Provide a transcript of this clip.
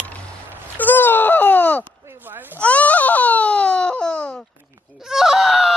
Oh! Wait, why? Oh! Oh!